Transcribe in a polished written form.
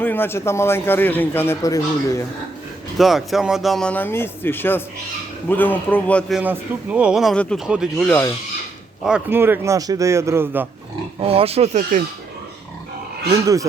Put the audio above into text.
Ну, іначе та маленька риженька не перегулює. Так, ця мадама на місці. Зараз будемо пробувати наступну. О, вона вже тут ходить, гуляє. А кнурик наш і дає дрозда. О, а що це ти? Ліндуся.